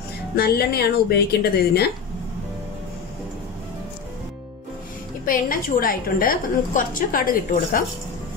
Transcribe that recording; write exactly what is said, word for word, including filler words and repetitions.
നല്ലെണ്ണയാണ് ഉപയോഗിക്കേണ്ടത് ഇതിന്. ഇപ്പൊ എണ്ണ ചൂടായിട്ടുണ്ട്. നമുക്ക് കുറച്ച് കടുക് ഇട്ട് കൊടുക്കാം.